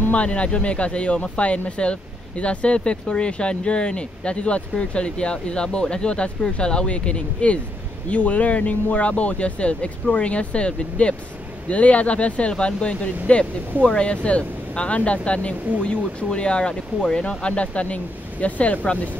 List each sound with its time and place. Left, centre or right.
0.1 s speech: left